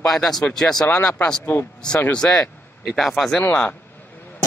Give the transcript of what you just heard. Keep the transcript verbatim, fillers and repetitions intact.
Bairro das Folhas. Tinha essa lá na Praça do São José, ele tava fazendo lá.